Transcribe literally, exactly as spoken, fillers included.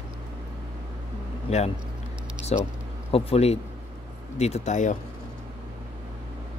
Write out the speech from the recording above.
Yan. So, hopefully, dito tayo.